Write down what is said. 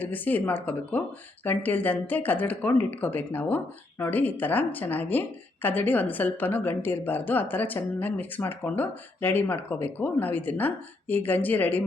ತಿರುಗಿಸಿ ಇದು ಮಾಡ್ಕೋಬೇಕು. ಗಂಟಿಲ್ದಂತೆ ಕದಡ್ಕೊಂಡು ಇಟ್ಕೋಬೇಕು ನಾವು. ನೋಡಿ, ಈ ಥರ ಚೆನ್ನಾಗಿ ಕದಡಿ ಒಂದು ಸ್ವಲ್ಪನೂ ಗಂಟು ಇರಬಾರ್ದು. ಆ ಥರ ಚೆನ್ನಾಗಿ ಮಿಕ್ಸ್ ಮಾಡಿಕೊಂಡು ರೆಡಿ ಮಾಡ್ಕೋಬೇಕು ನಾವು ಇದನ್ನು. ಈ ಗಂಜಿ ರೆಡಿ.